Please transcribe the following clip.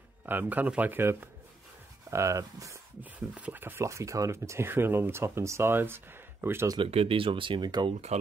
Kind of like a fluffy kind of material on the top and sides, which does look good. These are obviously in the gold color.